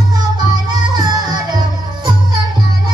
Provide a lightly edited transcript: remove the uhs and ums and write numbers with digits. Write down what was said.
बानो होदों। संसार।